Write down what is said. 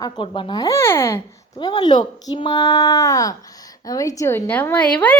আর করবা না, হ্যাঁ? তুমি আমার লক্ষ্মী মা, আমার সোনা মা। এবার।